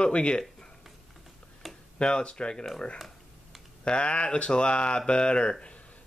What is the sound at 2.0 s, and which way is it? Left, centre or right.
Speech, centre.